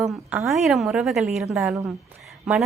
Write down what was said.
ஆயிரம் உறவுகள் இருந்தாலும் மன.